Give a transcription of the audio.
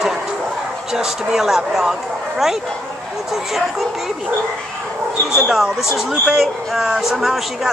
Just to be a lap dog, right? It's a good baby. She's a doll. This is Lupe. Somehow she got